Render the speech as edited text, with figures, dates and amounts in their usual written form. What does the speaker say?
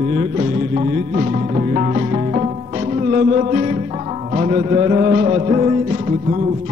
Qaylidiide lamadig ana daraaday isku duuf.